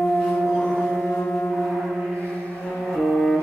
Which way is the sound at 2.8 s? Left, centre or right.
Centre.